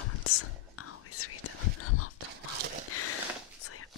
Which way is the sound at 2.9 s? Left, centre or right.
Left.